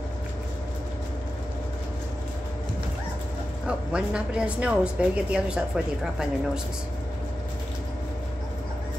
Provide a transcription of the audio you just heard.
Oh, one up at his nose. Better get the others out before they drop on their noses.